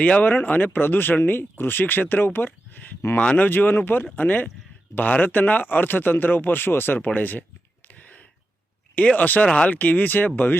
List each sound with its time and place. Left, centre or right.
0.0 s speech: left
0.3 s speech: left
3.2 s speech: left
3.4 s speech: left
7.9 s a sound: left
9.0 s speech: left
9.9 s speech: left